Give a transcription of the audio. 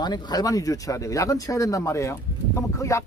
아니까 갈반 위주로 쳐야 되고 약은 쳐야 된단 말이에요. 그러면 그 약.